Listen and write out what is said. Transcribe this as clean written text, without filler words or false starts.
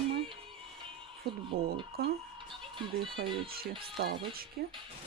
Футболка, дихаючі вставочки.